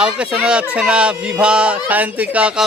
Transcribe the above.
কাউকে চেনা যাচ্ছে না, বিভা, সায়ন্তিকা।